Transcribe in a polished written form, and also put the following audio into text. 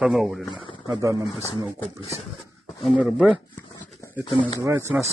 Установлено на данном посевном комплексе. МРБ, это называется у нас.